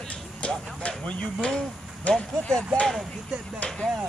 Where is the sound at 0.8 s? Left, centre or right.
Left.